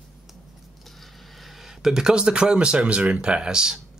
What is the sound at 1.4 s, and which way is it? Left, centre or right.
Speech, centre.